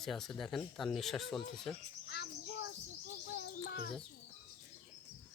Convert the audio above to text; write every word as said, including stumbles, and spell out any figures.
আছে দেখেন, তার নিঃশ্বাস চলতেছে। এই যে।